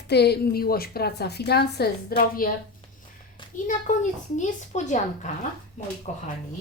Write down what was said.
Miłość, praca, finanse, zdrowie. I na koniec niespodzianka, moi kochani.